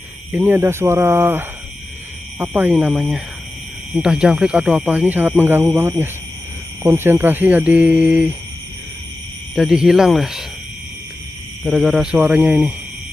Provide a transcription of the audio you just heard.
Ini ada suara apa ini namanya? Entah jangkrik atau apa, ini sangat mengganggu banget guys. Konsentrasi jadi hilang guys, gara-gara suaranya ini.